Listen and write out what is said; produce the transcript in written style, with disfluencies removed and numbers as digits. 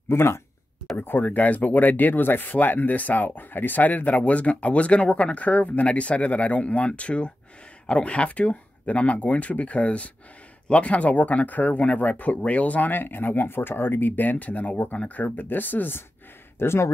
Moving on. I recorded, guys, but what I did was I flattened this out. I decided that I was gonna work on a curve, and then I decided that I don't want to. I don't have to, that I'm not going to, because a lot of times I'll work on a curve whenever I put rails on it and I want for it to already be bent, and then I'll work on a curve. But this is, there's no